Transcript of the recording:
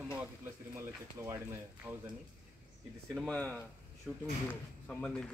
వాకిట్లో సిరిమల్లె చెట్లు వాడిన హౌస్ అని. ఇది సినిమా షూటింగ్ సంబంధించి.